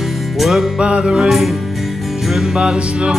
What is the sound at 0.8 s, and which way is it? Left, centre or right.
Music, right.